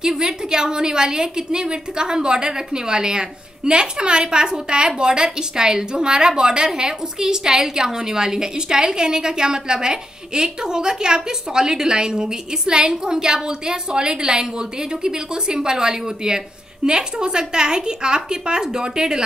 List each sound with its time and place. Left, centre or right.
0.0 s a woman's voice: centre